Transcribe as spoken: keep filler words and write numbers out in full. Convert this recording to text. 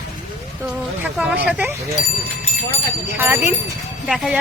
তো থাকো আমার সাথে সারাদিন, দেখা যাবে।